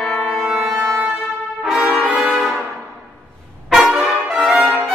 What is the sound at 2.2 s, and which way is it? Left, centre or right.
Music, centre.